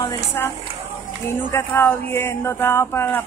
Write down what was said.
Del SAP y nunca ha estado bien dotado para la